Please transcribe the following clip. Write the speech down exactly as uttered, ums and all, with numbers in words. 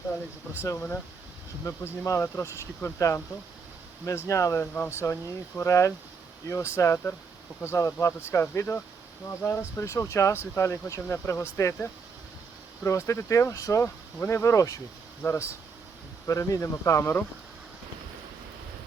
Віталій запросив мене, щоб ми познімали трошечки контенту. Ми зняли вам сьогодні і форель, і осетер, показали багато цікавих відео. Ну а зараз прийшов час, Віталій хоче мене пригостити. Пригостити тим, що вони вирощують. Зараз перемінимо камеру.